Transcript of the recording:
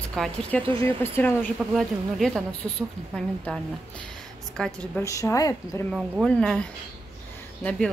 Скатерть я тоже ее постирала, уже погладила, но лето, она все сохнет моментально. Скатерть большая, прямоугольная, на белом.